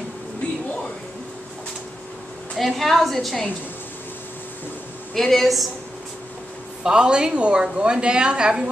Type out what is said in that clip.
The orange. And how is it changing? It is falling or going down, however you